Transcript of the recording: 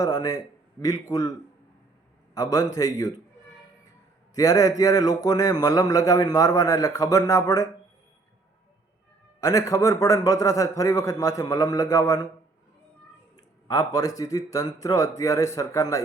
અને બિલકુલ આ બંધ થઈ ગયું હતું. ત્યારે અત્યારે લોકોને મલમ લગાવીને મારવાના, એટલે ખબર ના પડે અને ખબર પડે ને બળતરા થાય, ફરી વખત માથે મલમ લગાવવાનું. આ પરિસ્થિતિ તંત્ર અત્યારે સરકારના.